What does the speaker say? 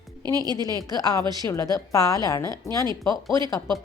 ഇനി ഇതിലേക്ക് ആവശ്യമുള്ളത് പാലാണ്. ഞാനിപ്പോൾ 1 കപ്പ്.